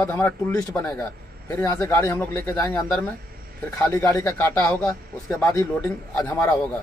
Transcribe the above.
बाद हमारा tool list बनेगा, फिर यहाँ से गाड़ी हम लोग लेके जाएंगे अंदर में, फिर खाली गाड़ी का कांटा होगा, उसके बाद ही लोडिंग आज हमारा होगा।